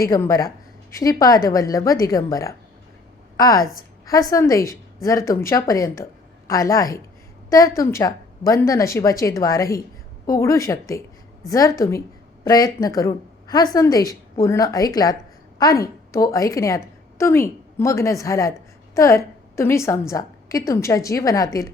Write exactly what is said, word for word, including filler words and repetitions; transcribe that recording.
दिगंबरा, श्रीपादवल्लभ दिगंबरा. आज हा संदेश जर तुमच्यापर्यंत आला आहे तर तुमच्या बंद नशिबाचे द्वारही उघडू शकते. जर तुम्ही प्रयत्न करून हा संदेश पूर्ण ऐकलात आणि तो ऐकण्यात तुम्ही मग्न झालात तर तुम्ही समजा की तुमच्या जीवनातील.